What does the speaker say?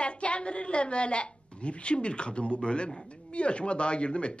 Kemirirler böyle. Ne biçim bir kadın bu böyle? Bir yaşıma daha girdim ettim.